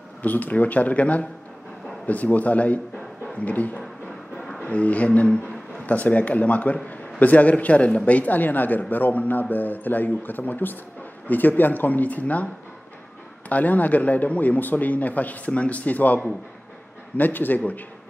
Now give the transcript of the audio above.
ብዙ ጥሪዎች አድርገናል። በዚህ ቦታ ላይ እንግዲህ ይሄንን መታሰቢያ ቀን ለማክበር በዚህ ሀገር ብቻ አይደለም፣ በኢጣሊያን ሀገር በሮም እና በተለያዩ ከተሞች ውስጥ የ Ethiopian community እና ጣሊያን ሀገር ላይ ደግሞ የሙሶሊኒና የፋሽስት መንግስት የተዋጉ ነጭ ዜጎች።